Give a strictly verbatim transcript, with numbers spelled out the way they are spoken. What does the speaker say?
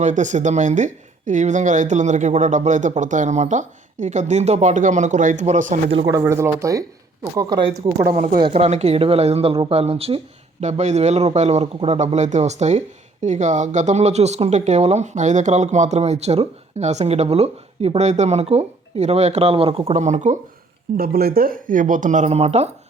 అయితే సిద్ధమైంది. ఈ విధంగా రైతులందరికీ కూడా డబ్బులు అయితే పడతాయన్నమాట. ఇక దీంతో పాటుగా మనకు రైతు భరోసా నిధులు కూడా విడుదలవుతాయి. ఒక్కొక్క రైతుకు కూడా మనకు ఎకరానికి ఏడు వేల ఐదు వందల రూపాయల నుంచి డెబ్బై ఐదు వేల రూపాయల వరకు కూడా డబ్బులు అయితే వస్తాయి. ఇక గతంలో చూసుకుంటే కేవలం ఐదు ఎకరాలకు మాత్రమే ఇచ్చారు యాసంగి డబ్బులు. ఇప్పుడైతే మనకు ఇరవై ఎకరాల వరకు కూడా మనకు డబ్బులు అయితే ఇవ్వబోతున్నారనమాట.